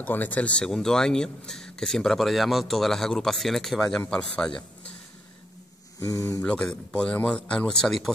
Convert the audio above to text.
Con este es el segundo año que siempre apoyamos todas las agrupaciones que vayan para el Falla. Lo que ponemos a nuestra disposición.